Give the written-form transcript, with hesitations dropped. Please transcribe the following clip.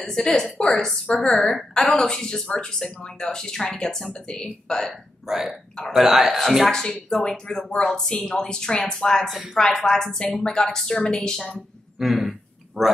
It is, of course, for her. I don't know if she's just virtue signaling, though. She's trying to get sympathy, but I don't know. But I mean, she's actually going through the world, seeing all these trans flags and pride flags and saying, oh my God, extermination. Right.